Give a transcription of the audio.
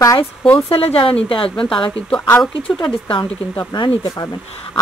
Price হোলসেলে যারা নিতে আসবেন তারা কিন্তু আরও কিছুটা ডিসকাউন্টে কিন্তু আপনারা নিতে পারবেন।